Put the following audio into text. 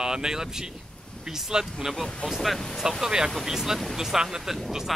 Nejlepších výsledků, nebo celkově jako výsledků dosáhnete.